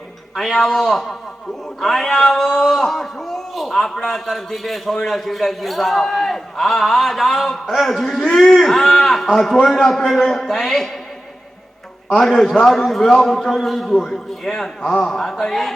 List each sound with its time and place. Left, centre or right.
0.3 s speech: centre
12.2 s a man's voice: centre